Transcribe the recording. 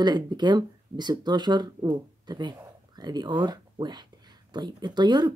طلعت بكام؟ ب 16 اوم. تمام، ادي R 1. طيب التيار.